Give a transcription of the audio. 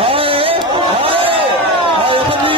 ہائے، ہائے، ہائے۔